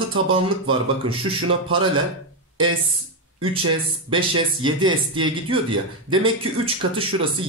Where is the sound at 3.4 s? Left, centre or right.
Centre.